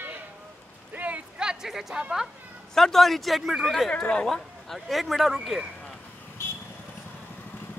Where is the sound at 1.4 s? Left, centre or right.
Centre.